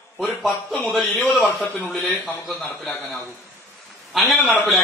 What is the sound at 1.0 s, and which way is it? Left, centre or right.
Speech, centre.